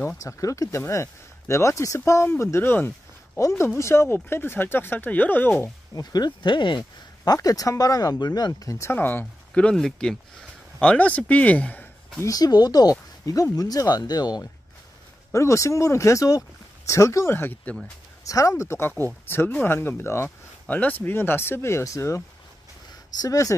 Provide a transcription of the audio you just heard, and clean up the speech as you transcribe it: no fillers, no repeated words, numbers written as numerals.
자, 그렇기 때문에 내 밭이 습한 분들은 온도 무시하고 패드 살짝 살짝 열어요. 그래도 돼. 밖에 찬바람이 안 불면 괜찮아. 그런 느낌. 알다시피 25도 이건 문제가 안 돼요. 그리고 식물은 계속 적응을 하기 때문에 사람도 똑같고 적응을 하는 겁니다. 알다시피 이건 다 습이에요. 습. 습에서.